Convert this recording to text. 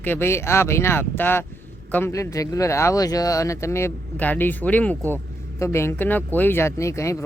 કે ભાઈ, આ ભાઈના હપ્તા કમ્પ્લીટ રેગ્યુલર આવે છે અને તમે ગાડી છોડી મૂકો તો બેંકને કોઈ જાતની કંઈ.